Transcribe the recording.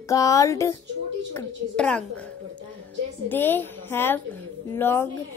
Curled trunk. They have long.